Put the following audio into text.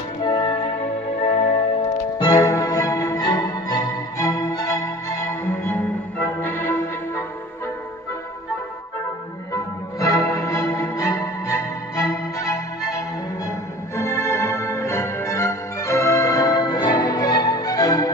(no speech)